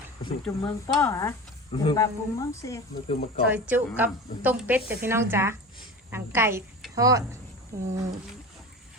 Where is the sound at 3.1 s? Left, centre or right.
Left.